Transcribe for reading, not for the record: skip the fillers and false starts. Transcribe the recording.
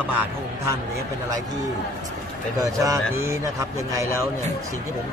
บาทพระองค์ท่านนี้เป็นอะไรที่ เกิดชาตินี้นะครับยังไงแล้วเนี่ยสิ่งที่ผม